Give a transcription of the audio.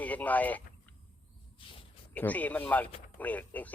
จักหน่อย ครับ FC มันมักเลข FC